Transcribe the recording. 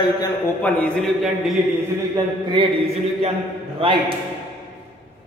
You can open easily, you can delete easily, you can create easily, you can write.